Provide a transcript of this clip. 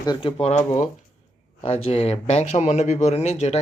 তোমাদেরকে পড়াবো যে ব্যাংক সমন্বয় বিবরণী, যেটা।